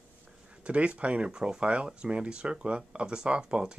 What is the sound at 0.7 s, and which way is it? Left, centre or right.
Speech, right.